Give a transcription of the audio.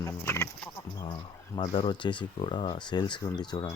మా మదర్ వచ్చేసి కూడా సేల్స్కి ఉంది చూడండి.